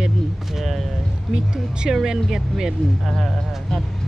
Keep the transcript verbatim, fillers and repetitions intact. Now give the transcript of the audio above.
Wedding. Yeah, yeah, yeah. Me two children get wedding. Uh-huh, uh-huh. At